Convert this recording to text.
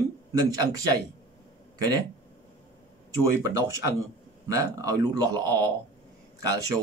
និងឆ្អឹងខ្ចី ឃើញទេ? ជួយបណ្ដុះឆ្អឹងណាឲ្យលូតលាស់ល្អ កាល់ស្យូម។